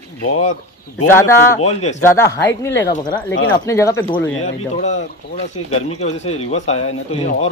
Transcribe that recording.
बहुत ज्यादा हाइट नहीं लेगा बकरा, लेकिन अपने जगह पे गोल हो जाएगा। अभी थोड़ा सी गर्मी की वजह से रिवर्स आया है ना, तो ये और।